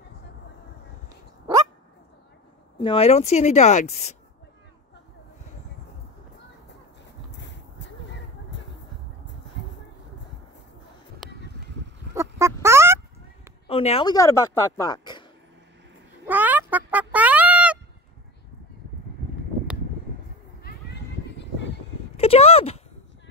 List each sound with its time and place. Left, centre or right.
2.8 s speech: left
7.2 s a sound: left
12.1 s fowl: centre
13.7 s speech: left
16.3 s duck: centre
22.1 s a sound: left